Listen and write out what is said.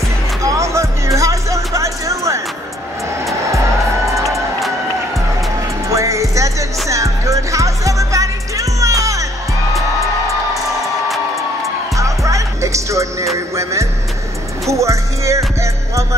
All of you, how's everybody doing? Wait, that didn't sound good. How's everybody doing? All right. Extraordinary women who are here at Woman.